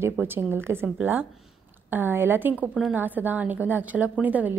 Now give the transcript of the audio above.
போச்சு எங்களுக்கு சிம்பிளாக. எல்லாத்தையும் கூப்பிடணுன்னு ஆசை தான். அன்றைக்கி வந்து ஆக்சுவலாக புனித வெள்ளி.